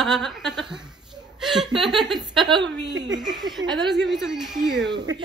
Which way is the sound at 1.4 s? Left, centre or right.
Centre.